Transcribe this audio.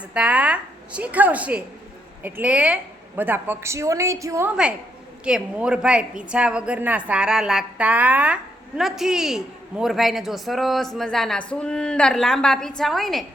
નાચતા શીખવશે. એટલે બધા પક્ષીઓને થયું હો ભાઈ કે મોરભાઈ પીછા વગરના સારા લાગતા નથી. મોરભાઈને જો સરસ મજાના સુંદર લાંબા પીછા હોય ને.